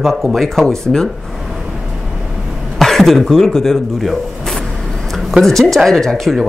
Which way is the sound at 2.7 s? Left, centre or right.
Centre.